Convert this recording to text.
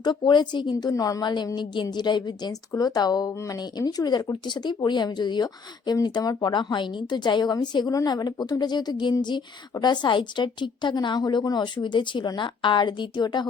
দুটো পরেছি, কিন্তু নর্মাল এমনি গেঞ্জি টাইপের জিন্সগুলো, তাও মানে এমনি চুড়িদার কুর্তির সাথেই পরি আমি, যদিও এমনিতে আমার পরা হয়নি। তো যাই হোক, আমি সেগুলো না মানে প্রথমটা যেহেতু গেঞ্জি, ওটা সাইজটা ঠিকঠাক না হলেও কোনো অসুবিধে ছিল না। আর দ্বিতীয়টা।